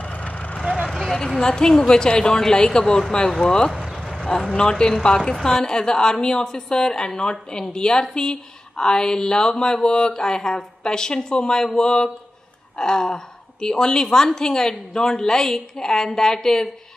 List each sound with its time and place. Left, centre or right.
0.0 s vehicle: left
1.1 s a woman's voice: centre
4.6 s a woman's voice: left